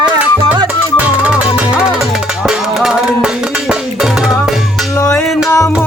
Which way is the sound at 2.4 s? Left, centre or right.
Centre.